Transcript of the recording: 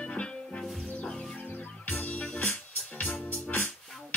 (no speech)